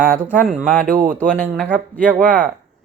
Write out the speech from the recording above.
ทุกท่านมาดูตัวหนึ่งนะครับ เรียกว่า